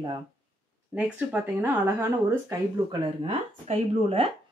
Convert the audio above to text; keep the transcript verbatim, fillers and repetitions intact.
Next பார்த்தீங்கன்னா அழகான ஒரு ஸ்கை ப்ளூ கலருங்க. ஸ்கை ப்ளூவில்.